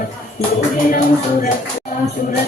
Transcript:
Yogi Ram Surat.